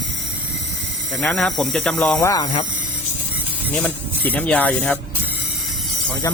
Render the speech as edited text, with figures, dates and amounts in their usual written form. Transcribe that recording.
จากนั้นนะครับ ผมจะจำลองว่านะครับ อันนี้มันฉีดน้ำยาอยู่นะครับ ผมจำ